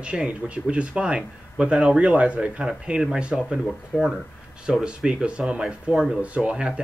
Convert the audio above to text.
change, which is fine, but then I'll realize that I kind of painted myself into a corner, so to speak, of some of my formulas, so I'll have to